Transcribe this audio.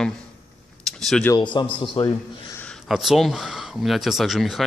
Все делал сам со своим отцом. У меня отец также механик.